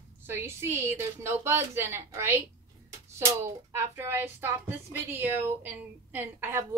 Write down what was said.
So you see there's no bugs in it, right? So after I stop this video and I have